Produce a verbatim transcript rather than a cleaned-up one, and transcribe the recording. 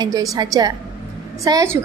Enjoy saja. Saya juga.